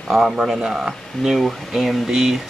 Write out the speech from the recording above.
I'm running a new AMD